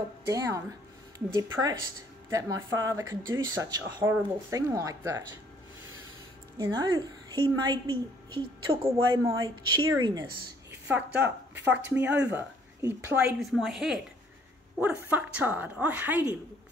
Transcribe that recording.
Down and depressed that my father could do such a horrible thing like that. You know, he made me, he took away my cheeriness. He fucked up, fucked me over. He played with my head. What a fucktard. I hate him.